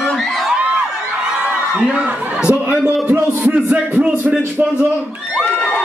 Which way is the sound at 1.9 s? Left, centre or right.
Right.